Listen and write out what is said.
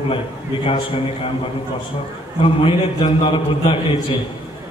विकास गर्ने काम गर्नुपर्छ। र मैले जनतालाई बुझ्दाखेरि चाहिँ।